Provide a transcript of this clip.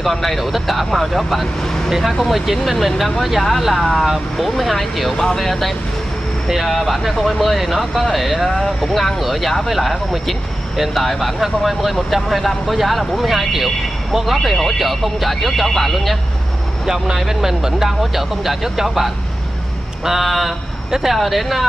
Còn đầy đủ tất cả các màu cho các bạn. Thì 2019 bên mình đang có giá là 42 triệu bao VAT. Thì bản 2020 thì nó có thể cũng ngang ngửa giá với lại 2019. Hiện tại bản 2020 125 có giá là 42 triệu. Mua góp thì hỗ trợ không trả trước cho các bạn luôn nha. Dòng này bên mình vẫn đang hỗ trợ không trả trước cho các bạn. Tiếp theo đến.